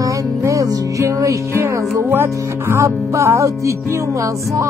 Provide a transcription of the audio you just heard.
Next generations? What about the humans?